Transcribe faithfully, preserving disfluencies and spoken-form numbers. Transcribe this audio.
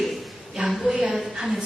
양보해야 하는.